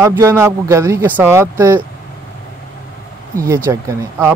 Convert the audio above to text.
आप जो है ना आपको गैलरी के साथ ये चेक करें। आप।